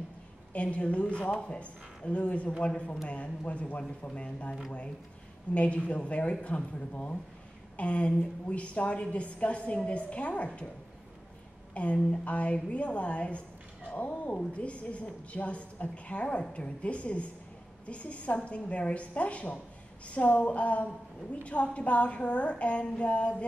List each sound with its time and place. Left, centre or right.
0.5 s a woman's voice: left
11.7 s a woman's voice: left